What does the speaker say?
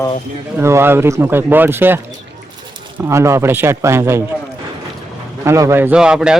જો આવી રીતનું કંઈક બોર્ડ છે. હાલો, આપણે શેઠ પાસે જઈએ. હાલો ભાઈ, જો આપણે.